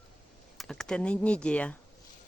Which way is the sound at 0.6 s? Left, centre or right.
Centre.